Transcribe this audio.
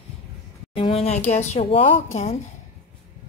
And when I guess you're walking,